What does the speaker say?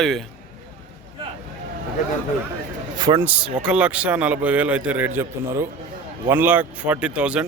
ఇవి ఫ్రెండ్స్ 1,40,000 అయితే రేట్ చెప్తున్నారు. 1,40,000.